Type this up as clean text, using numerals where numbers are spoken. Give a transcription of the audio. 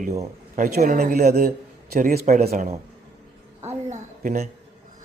കൊല്ലുമോ? കഴിച്ചു കൊല്ലണമെങ്കിൽ അത് ചെറിയ സ്പൈഡേഴ്സ് ആണോ? അല്ല. പിന്നെ?